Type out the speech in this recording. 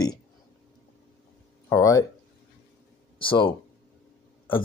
All right. So